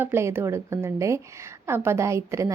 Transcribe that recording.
Apply ചെയ്ത് കൊടുക്കുന്നുണ്ട്. അപ്പോൾ അതാ ഇത്രയും.